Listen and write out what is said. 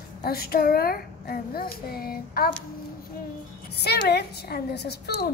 A stirrer, and this is a syringe, and this is spoon.